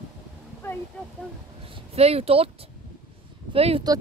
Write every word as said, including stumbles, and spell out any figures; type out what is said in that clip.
Följutottam. Följutott. Följutott.